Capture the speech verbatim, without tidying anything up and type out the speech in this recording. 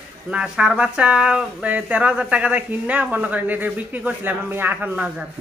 না, ষাঁড় বাচ্চা তেরো হাজার টাকা দিয়ে কিনে মনে করেন এটা বিক্রি করছিলাম আমি আটান্ন হাজার।